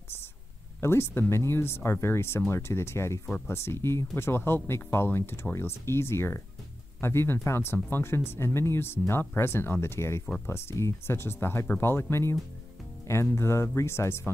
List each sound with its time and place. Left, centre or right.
0.7 s speech: left